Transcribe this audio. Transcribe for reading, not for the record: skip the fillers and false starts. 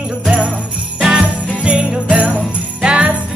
Bell, that's the jingle bell, that's the